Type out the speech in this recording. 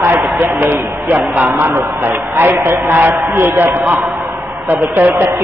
តែជាពាក់លុយជាងបាមនុស្សស្រីឯងទៅដើរទាយកទាំងអស់ទៅបញ្ចូលចិត្ត។